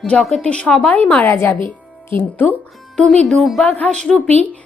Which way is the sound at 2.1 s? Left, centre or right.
Left.